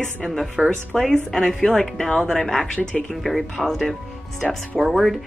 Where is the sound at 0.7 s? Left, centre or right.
Centre.